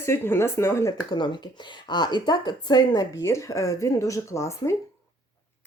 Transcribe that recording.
Сьогодні у нас не огляд економіки. І так, цей набір, він дуже класний.